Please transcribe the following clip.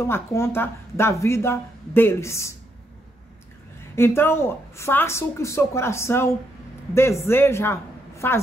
Tomar conta da vida deles. Então, faça o que o seu coração deseja fazer.